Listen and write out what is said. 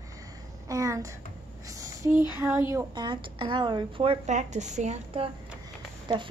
And see how you act, and I will report back to Santa.